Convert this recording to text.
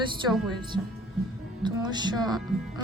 Застягується. Тому що.